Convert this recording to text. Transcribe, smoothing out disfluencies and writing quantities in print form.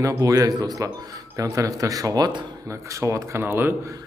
Bo'yi, aziz do'stlar. Bu yon tarafda Shovot, Shovot kanali.